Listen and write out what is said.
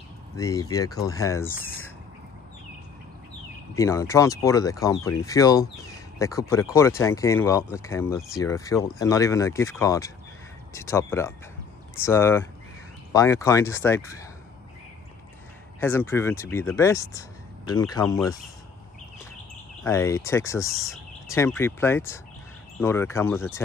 The vehicle has been on a transporter. They can't put in fuel. They could put a quarter tank in. Well, it came with zero fuel and not even a gift card to top it up. So buying a car interstate hasn't proven to be the best. Didn't come with a Texas temporary plate, nor did it come with a